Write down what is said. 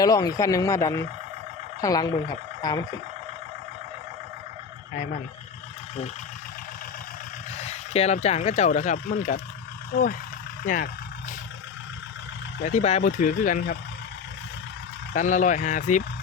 ยวลองอีกคันหนึ่งมาดันทางหลังเบิ่งครับ ถ้ามันขึ้น ให้มัน โอ้ แค่รับจ้างเขาเจ้านะครับ มันก็ โอ้ย ยาก อธิบายบ่ถืกคือกันครับ ตันละ 150